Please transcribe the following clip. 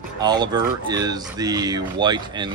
Oliver is the white and